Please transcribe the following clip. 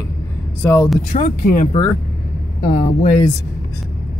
So the truck camper weighs